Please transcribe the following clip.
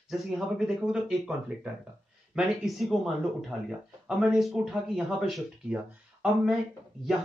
जैसे यहां पर भी देखोगे तो एक कॉन्फ्लिक्ट आएगा। मैंने इसी को मान लो उठा लिया, अब मैंने इसको उठा के यहां पर शिफ्ट किया, अब मैं यहां।